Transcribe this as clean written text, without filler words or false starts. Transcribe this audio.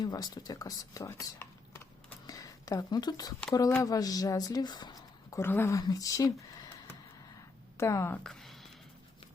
У вас тут яка ситуація? Так, ну тут королева жезлів, королева мечів. Так.